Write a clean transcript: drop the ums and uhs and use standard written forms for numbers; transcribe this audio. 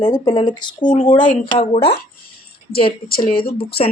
పిల్లలకి స్కూల్ కూడా ఇంకా కూడా చేర్పించలేదు. బుక్స్.